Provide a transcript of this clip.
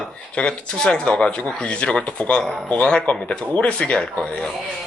저희가 특수장치 넣어가지고 그 유지력을 또 보강할 겁니다. 그래서 오래 쓰게 할 거예요.